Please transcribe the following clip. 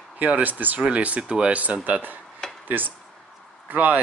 Here is this really situation that this dry